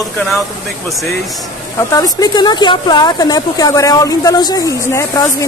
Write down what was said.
Do canal, tudo bem com vocês? Eu tava explicando aqui a placa, né? Porque agora é Olinda Lingeries, né? Para as